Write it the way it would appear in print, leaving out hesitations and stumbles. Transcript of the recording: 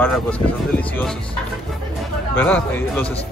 Espárragos que son deliciosos, ¿verdad? Los